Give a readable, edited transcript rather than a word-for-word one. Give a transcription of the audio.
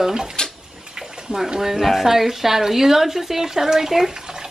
Smart one. I saw your shadow. You don't you see your shadow right there?